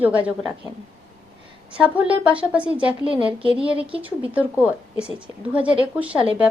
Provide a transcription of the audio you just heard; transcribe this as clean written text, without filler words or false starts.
যোগাযোগ রাখেন। সাফল্যের পাশাপাশি জ্যাকলিনের কেরিয়ারে কিছু বিতর্ক এসেছে। 2021 সালে।